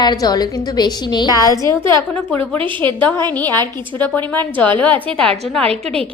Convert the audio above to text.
আর জলও কিন্তু বেশি নেই। ডাল যেহেতু এখনো পুরোপুরি সেদ্ধ হয়নি আর কিছুটা পরিমাণ জলও আছে, তার জন্য আরেকটু ঢেকে।